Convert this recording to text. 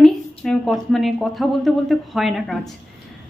মানে কথা বলতে বলতে হয় না কাজ।